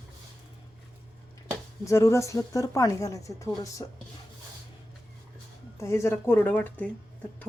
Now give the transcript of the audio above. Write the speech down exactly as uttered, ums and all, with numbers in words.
जरूर असलं तर पाणी घालायचं थोडंसं. आता हे जरा कोरडं वाटते तर.